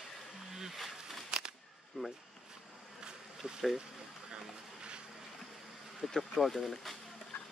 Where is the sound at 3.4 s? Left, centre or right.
Right.